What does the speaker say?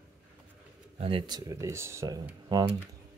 I need two of these, so 1.